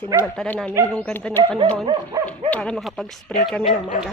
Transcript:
Sinamantala namin yung ganda ng panahon para makapag-spray kami ng mangga.